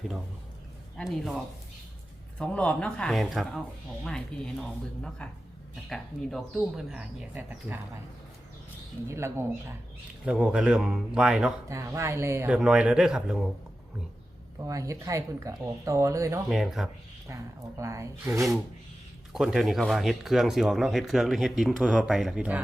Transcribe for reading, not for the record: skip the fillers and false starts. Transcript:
พี่น้อง อันนี้รอบสองรอบเนาะค่ะ แม่นครับ เอาออกมาให้พี่ให้น้องเบิ่งเนาะค่ะแล้วก็มีดอกตุ้มเพิ่นหาแย่ใส่ตะกร้าไว้นี่เฮ็ดละโงกค่ะ ละโงกก็เริ่มไหวเนาะ จ้าไหว้แล้ว เริ่มน้อยแล้วเด้อครับละโงกนี่ เพราะว่าเฮ็ดไข่เพิ่นก็ออกตอเลยเนาะ แม่นครับ จ้าออกหลาย ได้ยินคนแถวนี้เขาว่าเฮ็ดเครื่องสิออกเนาะเฮ็ดเครื่องหรือเฮ็ดดินทั่วๆไปล่ะพี่น้อง